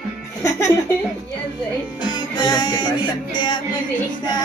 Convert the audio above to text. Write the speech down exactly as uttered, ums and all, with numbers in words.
Ya sé. Y los que faltan. Sí.